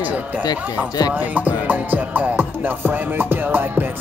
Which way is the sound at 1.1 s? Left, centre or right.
Right.